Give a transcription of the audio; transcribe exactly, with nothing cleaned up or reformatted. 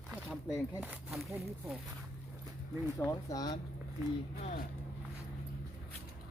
แค่ทำแปลงแค่ทำแค่นี้พอ หนึ่งสองสามสี่ห้า